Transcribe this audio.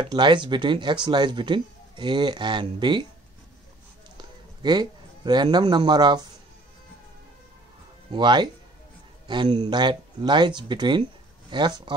Lies between, x lies between A and B. Okay, random number of y, and that lies between f.